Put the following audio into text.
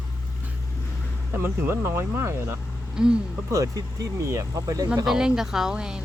แต่มันถือว่าน้อยมากเลยนะ อืม เพราะเผิดที่มีอ่ะเพราะไปเล่นกับเขา มันไปเล่นกับเขาไง